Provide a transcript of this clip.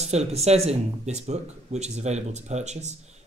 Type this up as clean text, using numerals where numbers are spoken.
Philippa says in this book, which is available to purchase,